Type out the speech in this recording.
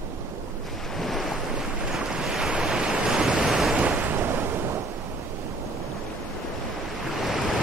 (no speech)